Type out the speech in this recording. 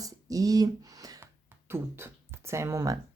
І тут, в цей момент.